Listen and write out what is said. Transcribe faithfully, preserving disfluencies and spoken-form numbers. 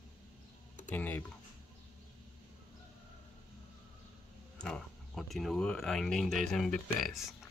Enable. Ó, continua ainda em dez megabits por segundo.